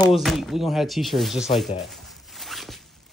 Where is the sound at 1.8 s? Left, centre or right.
Centre.